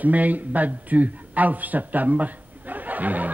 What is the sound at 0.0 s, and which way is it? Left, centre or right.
A man's voice, right.